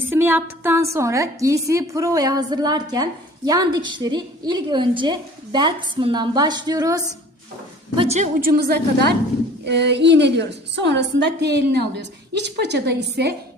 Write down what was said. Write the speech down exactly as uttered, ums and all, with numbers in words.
Giysimi yaptıktan sonra giysiyi provaya hazırlarken yan dikişleri ilk önce bel kısmından başlıyoruz. Paça ucumuza kadar e, iğneliyoruz. Sonrasında telini alıyoruz. İç paçada ise